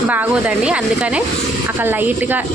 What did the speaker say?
బాగోదండి. అందుకనే అక్కడ లైట్గా.